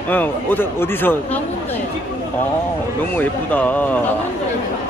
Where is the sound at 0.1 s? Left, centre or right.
Centre.